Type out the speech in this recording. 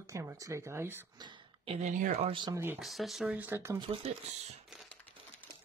Camera today, guys. And then here are some of the accessories that comes with it.